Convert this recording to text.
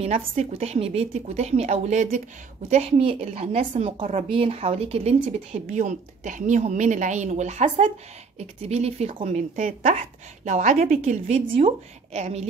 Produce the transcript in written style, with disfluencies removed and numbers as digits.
نفسك وتحمي بيتك وتحمي اولادك وتحمي الناس المقربين حواليك اللي انت بتحبيهم، تحميهم من العين والحسد. اكتبي لي في الكومنتات تحت. لو عجبك الفيديو اعملي.